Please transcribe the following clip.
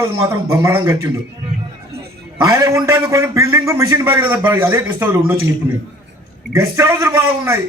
House మాత్రం బ్రహ్మాండం కట్టిండు. ఆయన ఉంటాను కొన్ని బిల్డింగ్ మిషన్ భగీరథ అదే గెస్ట్ హౌస్ ఉండొచ్చు. ఇప్పుడు నేను గెస్ట్ హౌస్లు బాగున్నాయి.